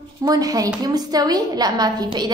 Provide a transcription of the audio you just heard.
منحني، في مستوي؟ لا ما في. فإذا.